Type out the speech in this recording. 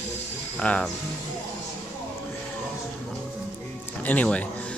Anyway,